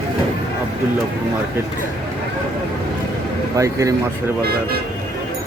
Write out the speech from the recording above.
Abdullahpur market, পাইকারি মাছের বাজার।